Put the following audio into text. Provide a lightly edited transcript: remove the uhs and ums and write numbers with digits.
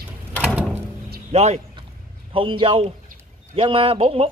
Rồi thùng dầu Yanmar 41.